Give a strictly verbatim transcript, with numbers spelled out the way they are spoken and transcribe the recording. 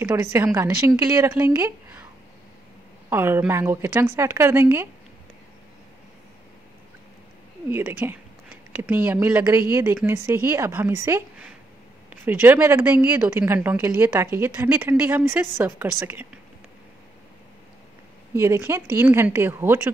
थोड़े से हम गार्निशिंग के लिए रख लेंगे और मैंगो के चंक्स ऐड कर देंगे। ये देखें कितनी यम्मी लग रही है देखने से ही। अब हम इसे फ्रीजर में रख देंगे दो तीन घंटों के लिए ताकि ये ठंडी ठंडी हम इसे सर्व कर सकें। ये देखें तीन घंटे हो चुके।